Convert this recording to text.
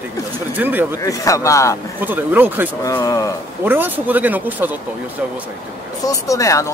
いくんだ。それ全部破っていく。いや、まあことで裏を返せば、俺はそこだけ残したぞと吉田剛さん言ってるけど。そうするとね、